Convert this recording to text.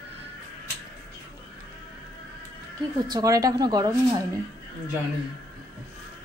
কি করছো? কড়াইটা এখনো গরমই হয়নি। জানি।